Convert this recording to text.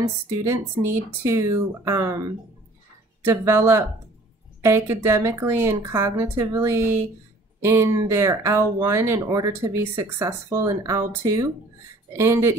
Students need to develop academically and cognitively in their L1 in order to be successful in L2. And it